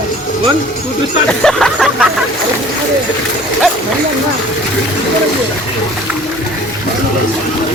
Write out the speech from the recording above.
1, 2, 3, start.